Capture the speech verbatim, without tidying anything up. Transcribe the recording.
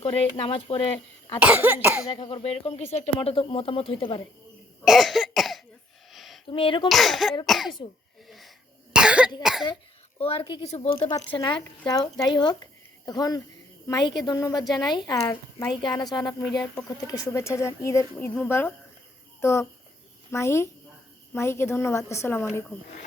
করে নামাজ পড়ে আত্মীয় সাথে দেখা করবো, এরকম কিছু একটা মতামত মতামত হইতে পারে। তুমি এরকম এরকম কিছু, ঠিক আছে। ও আর কি কিছু বলতে পারছে না, যাও যাই হোক, এখন মাহিকে ধন্যবাদ জানাই। আর মাহিকে আনাস আহনাফ মিডিয়ার পক্ষ থেকে শুভেচ্ছা জানাই, ঈদের ঈদ মুবারক। তো মাহি মাহিকে ধন্যবাদ, আসসালামু আলাইকুম।